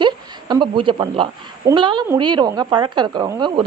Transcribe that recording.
நம்ம பூஜை பண்ணலாம். உங்களால் முடியிறவங்க, பழக்கம் இருக்கிறவங்க ஒரு